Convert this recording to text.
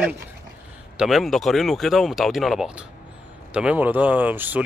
تمام، دكرين وكده ومتعودين على بعض. تمام، ولا ده مش سولي؟